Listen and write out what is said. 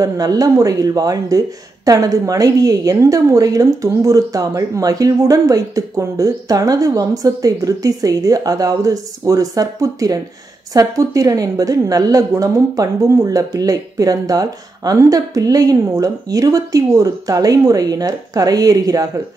நல்ல முறையில் வாழ்ந்து தனது மனைவியை எந்த முறையிலும் துன்புறுத்தாமல் மகிழ்வுடன் வைத்து கொண்டு தனது வம்சத்தை விருத்தி செய்து, அதாவது ஒரு சற்புத்திரன், சற்புத்திரன் என்பது நல்ல குணமும் பண்பும் உள்ள பிள்ளை பிறந்தால் அந்த பிள்ளையின் மூலம் 21 தலைமுறையினர் கரையேறுகிறார்கள்.